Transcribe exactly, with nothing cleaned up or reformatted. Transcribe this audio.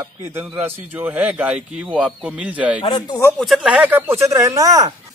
आपकी धनराशि जो है गाय की वो आपको मिल जाएगी। अरे तू हो पूछत रहे का पूछत रहे ना।